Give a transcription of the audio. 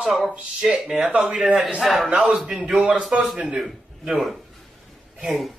Not worth shit, man. I thought we didn't have this settled, and I was been doing what I was supposed to been doing. Okay.